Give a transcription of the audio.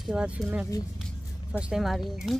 उसके बाद फिर मैं अभी फर्स्ट टाइम आ रही हूँ।